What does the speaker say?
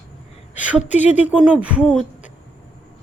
সত্যি যদি কোনো ভূত।